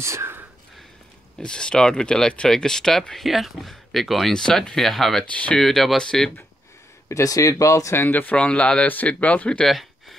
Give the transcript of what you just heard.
Let's start with electric step here. We go inside. We have a two double seat with a seat belt and the front ladder seat belt with a